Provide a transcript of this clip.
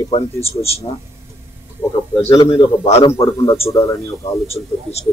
పని తీసుకొచ్చినా ఒక ప్రజల మీద ఒక భారం పడకుండా చూడాలని ఒక ఆలోచనతో.